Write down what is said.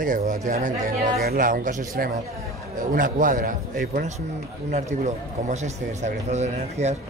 Que relativamente en cualquier lado, un caso extremo, una cuadra, y pones un artículo como es este, estabilizador de energías.